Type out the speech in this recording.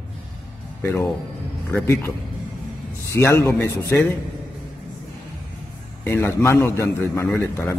Pero, repito, si algo me sucede, en las manos de Andrés Manuel estará.